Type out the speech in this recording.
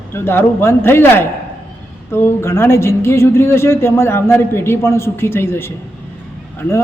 જો દારૂ બંધ થઈ જાય તો ઘણાની જિંદગી સુધરી જશે, તેમજ આવનારી પેઢી પણ સુખી થઈ જશે. અને.